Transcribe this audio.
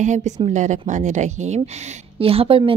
हैं। बिस्मिल्लाहिर्रहमानिर्रहीम। यहाँ पर मैं।